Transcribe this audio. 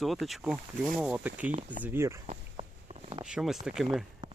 Соточку клюнув отакий звір. Що ми з такими